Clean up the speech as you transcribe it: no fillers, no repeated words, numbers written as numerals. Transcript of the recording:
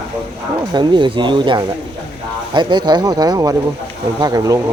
โอ้ แถวนี้ก็สิอยู่ยากละ ไป ไป ถอยเฮา ถอยเฮา ว่าได้บ่ มันพากันลง